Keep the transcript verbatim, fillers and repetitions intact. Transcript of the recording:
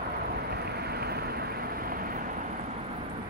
(no speech)